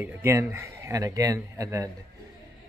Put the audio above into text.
Again and again, and then.